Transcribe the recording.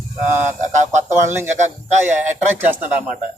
కొత్త వాళ్ళని ఇంకా ఇంకా అట్రాక్ట్ చేస్తున్నాడు అనమాట.